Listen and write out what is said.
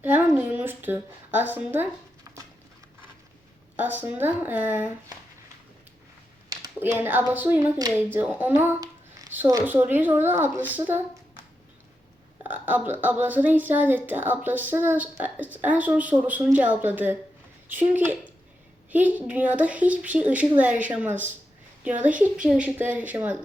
Hemen duymuştu. Aslında yani ablası uyumak üzereydi. Ona soruyu sordu. Ablası da itiraz etti. Ablası da en son sorusunu cevapladı. Çünkü dünyada hiçbir şey ışıkla yarışamaz. Dünyada hiçbir şey ışıkla yarışamaz.